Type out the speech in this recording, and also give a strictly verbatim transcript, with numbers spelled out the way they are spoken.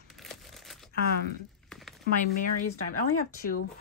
Um, my Mary's diamond. I only have two.